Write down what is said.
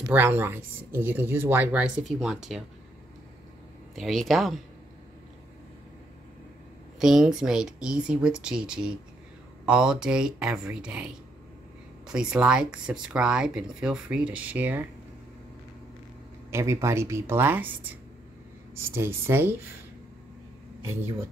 Brown rice. And you can use white rice if you want to. There you go. Things made easy with Gigi. All day, every day. Please like, subscribe, and feel free to share. Everybody be blessed. Stay safe. And you will